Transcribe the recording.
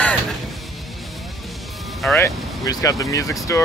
All right, we just got the music store.